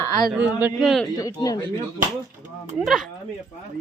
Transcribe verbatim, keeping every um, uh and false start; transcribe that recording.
అది పెట్టుకుని.